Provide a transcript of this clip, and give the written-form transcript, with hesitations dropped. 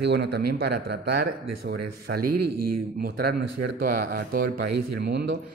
Y bueno, también para tratar de sobresalir y mostrar, ¿no es cierto?, a todo el país y el mundo.